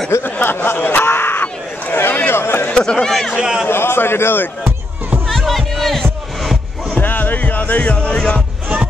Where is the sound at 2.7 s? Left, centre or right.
Centre.